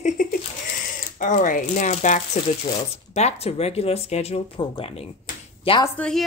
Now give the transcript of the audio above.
All right, now back to the drills. Back to regular scheduled programming. Y'all still here?